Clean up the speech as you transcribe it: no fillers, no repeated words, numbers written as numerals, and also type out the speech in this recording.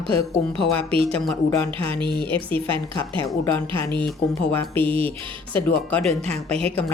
ำเภอกุมภวาปีจังหวัดอุดรธานี FC แฟนคลับแถวอุดรธานีกุมภวาปี สะดวกก็เดินทางไปให้กำลัง